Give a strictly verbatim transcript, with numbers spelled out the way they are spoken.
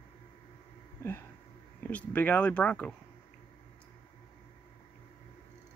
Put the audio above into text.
Yeah, here's the Big Alley Bronco.